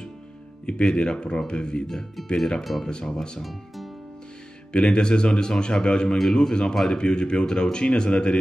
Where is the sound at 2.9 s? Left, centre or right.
Left.